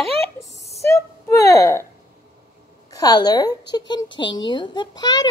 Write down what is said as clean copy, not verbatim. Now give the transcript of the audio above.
Super! Color to continue the pattern.